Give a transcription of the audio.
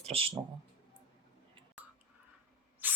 Страшного.